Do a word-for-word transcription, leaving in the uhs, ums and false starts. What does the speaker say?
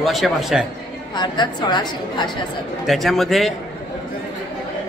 सोळाशे भाषा आहे. भारतात सोळाशे भाशा आसात. त्याच्यामध्ये.